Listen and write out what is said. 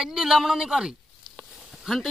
अड्डी लामणो नी करी। हंते।